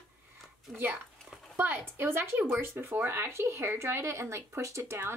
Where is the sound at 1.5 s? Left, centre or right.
Right.